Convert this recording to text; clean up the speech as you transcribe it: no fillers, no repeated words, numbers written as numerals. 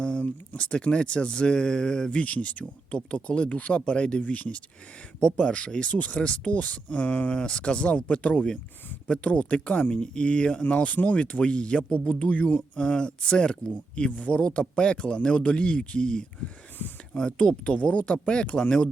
Стикнеться з вічністю, тобто коли душа перейде в вічність. По-перше, Ісус Христос сказав Петрові: "Петро, ти камінь, і на основі твоїй я побудую церкву, і ворота пекла не одоліють її". Тобто ворота пекла не